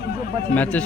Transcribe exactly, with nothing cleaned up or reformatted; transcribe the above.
ম্যাচের।